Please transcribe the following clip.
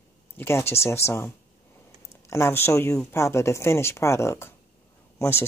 You got yourself some. And I will show you probably the finished product once it's